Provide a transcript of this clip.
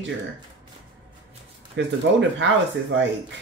Because the Golden Palace is like